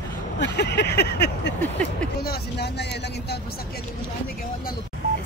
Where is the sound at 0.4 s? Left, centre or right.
Left.